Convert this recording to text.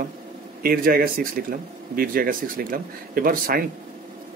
এর জায়গায় 6 লিখলাম, বির জায়গায় 6 লিখলাম। এবার সাইন।